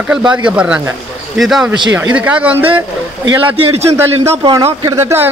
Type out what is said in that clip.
மக்கள் பாதிக்கப்படுறாங்க. இதுதான் விஷயம். இதுக்காக வந்து எல்லாத்தையும் இடிச்சும் தள்ளின்னு தான் போனோம். கிட்டத்தட்ட.